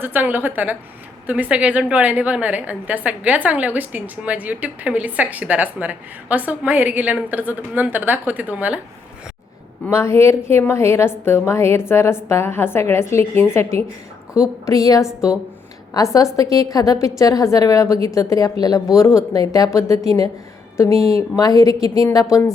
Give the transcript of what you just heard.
चांगलं होतं ना, तुम्ही सगळेजण डोळ्याने बघणार आहे आणि त्या सगळ्या चांगल्या गोष्टींची माझी यूट्यूब फॅमिली साक्षीदार असणार आहे. असं माहेर गेल्यानंतर नंतर दाखवते तुम्हाला. माहेर हे माहेर असतं. माहेरचा रस्ता हा सगळ्याच लेकींसाठी खूप प्रिय असतो. असं असतं की एखादा पिक्चर हजार वेळा बघितलं तरी आपल्याला बोर होत नाही. त्या पद्धतीनं तुम्ही माहेरी कितींदा पण.